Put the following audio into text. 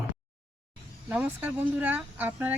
নমস্কার বন্ধুরা, আপনারা।